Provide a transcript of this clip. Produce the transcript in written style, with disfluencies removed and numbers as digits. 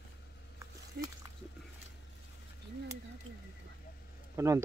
Pob no.